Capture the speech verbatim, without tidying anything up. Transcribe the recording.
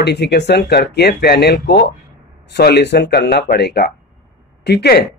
Modification करके panel को solution करना पड़ेगा, ठीक है।